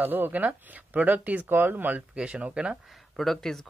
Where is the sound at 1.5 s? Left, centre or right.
Right.